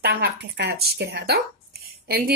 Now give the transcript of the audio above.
قطعها رقيقه هذا الشكل هذا. عندي.